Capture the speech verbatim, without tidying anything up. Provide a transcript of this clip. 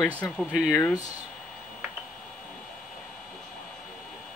Simple to use.